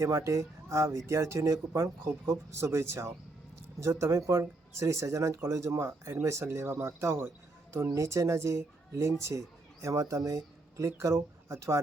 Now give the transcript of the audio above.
તે માટે આ વિદ્યાર્થીઓને પણ ખૂબ ખૂબ શુભેચ્છાઓ. જો તમે પણ શ્રી સહજાનંદ કોલેજમાં એડમિશન લેવા માગતા હોય તો નીચેના જે લિંક છે એમાં તમે ક્લિક કરો અથવા.